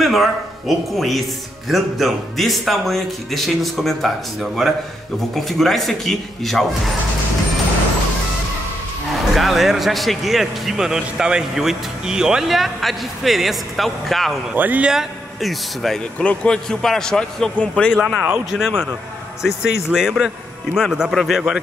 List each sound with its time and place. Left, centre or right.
0.0 s speech: centre
9.1 s speech: centre
14.5 s a man's voice: right
14.9 s a man's voice: centre
18.5 s speech: centre